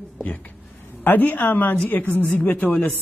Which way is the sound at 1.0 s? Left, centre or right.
Left.